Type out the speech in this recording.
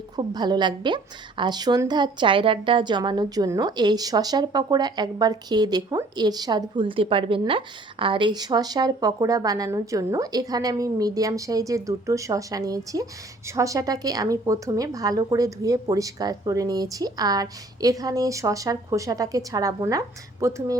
খুব ভালো লাগবে। আর সন্ধ্যার চায়ের আড্ডা জমানোর জন্য এই শশার পকোড়া একবার খেয়ে দেখুন, এর স্বাদ ভুলতে পারবেন না। আর এই শশার পকোড়া বানানোর জন্য এখানে আমি মিডিয়াম সাইজের দুটো শশা নিয়েছি। শশাটাকে আমি প্রথমে ভালো করে ধুয়ে পরিষ্কার করে নিয়েছি। আর এখানে শশার খোসাটাকে ছাড়াবো না, প্রথমে।